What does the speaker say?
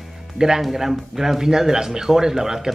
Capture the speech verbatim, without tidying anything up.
Gran, gran, gran final, de las mejores, la verdad que ha